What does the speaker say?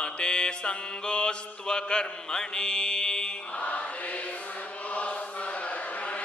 ते सङ्गोऽस्त्वकर्मणि.